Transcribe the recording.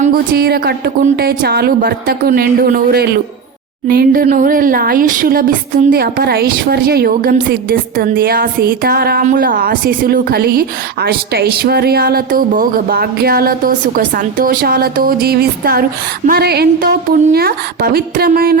రంగు చీర కట్టుకుంటే చాలు భర్తకు నిండు నూరేళ్ళు ఆయుష్ లభిస్తుంది, అపర ఐశ్వర్య యోగం సిద్ధిస్తుంది. ఆ సీతారాముల ఆశీస్సులు కలిగి అష్టైశ్వర్యాలతో, భోగభాగ్యాలతో, సుఖ సంతోషాలతో జీవిస్తారు. మరి ఎంతో పుణ్య పవిత్రమైన.